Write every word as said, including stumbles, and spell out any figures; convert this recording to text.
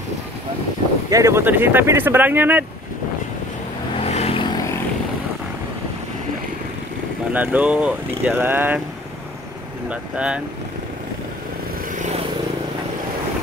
Ya, ada foto di sini, tapi di seberangnya, Nad. Manado di jalan jembatan.